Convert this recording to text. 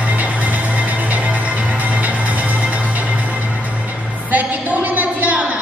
Загидуллина Диана.